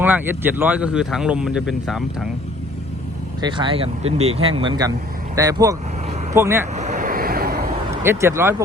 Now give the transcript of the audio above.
ล่าง S 700ก็คือถังลมมันจะเป็น3ถัง คล้ายๆกัน เป็นเบรกแห้งเหมือนกัน แต่พวกเนี้ย S 700พวก